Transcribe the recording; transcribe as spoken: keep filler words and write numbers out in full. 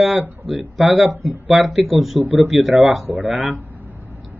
Paga parte con su propio trabajo, ¿verdad?